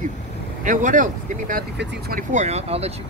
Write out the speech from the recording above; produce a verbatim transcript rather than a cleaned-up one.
And what else? Give me Matthew fifteen twenty-four, and I'll, I'll let you.